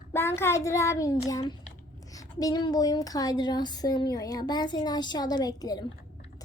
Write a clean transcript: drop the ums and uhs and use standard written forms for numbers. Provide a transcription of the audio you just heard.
Ben kaydırağa bineceğim. Benim boyum kaydırağa sığmıyor ya. Ben seni aşağıda beklerim.